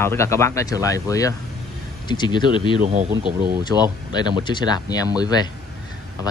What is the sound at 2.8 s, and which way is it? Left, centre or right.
Speech, right.